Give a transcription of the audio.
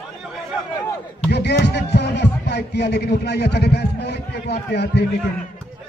योगेश ने जबरदस्त स्पाइक किया, लेकिन उतना ही अच्छा डिफेंस मोहित एक बार तैयार थे, लेकिन।